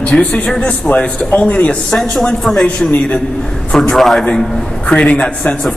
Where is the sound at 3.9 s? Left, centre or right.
Centre.